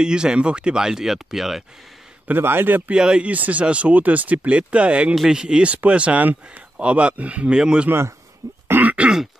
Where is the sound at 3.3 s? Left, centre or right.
Right.